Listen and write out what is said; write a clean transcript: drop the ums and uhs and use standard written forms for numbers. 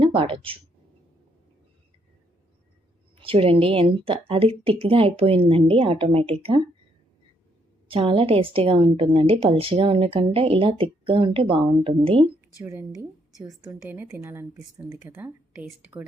వాడచ్చు. చూడండి ఎంత అది థిక్గా అయిపోయిందండి ఆటోమేటిక్గా. చాలా టేస్టీగా ఉంటుందండి. పలుచగా ఉండకంటే ఇలా థిక్గా ఉంటే బాగుంటుంది. చూడండి, చూస్తుంటేనే తినాలనిపిస్తుంది కదా. టేస్ట్ కూడా.